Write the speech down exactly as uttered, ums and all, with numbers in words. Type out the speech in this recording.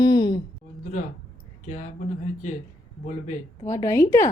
হুম। বন্ধুরা, কেমন হয়েছে বলবে। তোমার ড্রয়িংটা।